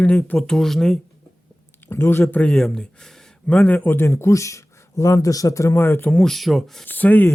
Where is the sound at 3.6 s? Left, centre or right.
Left.